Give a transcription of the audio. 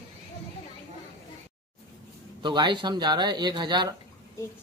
तो गाइस हम जा रहे हैं 1000।